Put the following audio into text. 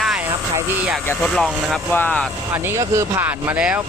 ได้นะครับ ใครที่อยากจะทดลองนะครับว่าอันนี้ก็คือผ่านมาแล้ว